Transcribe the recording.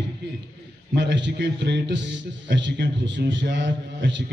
مگر اَسہِ چھِ کینٛہہ ٹریٹس، اَسہِ چھِ کینٛہہ خصوٗصیات، اَسہِ چھِ۔